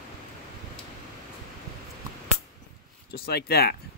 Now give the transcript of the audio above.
Just like that.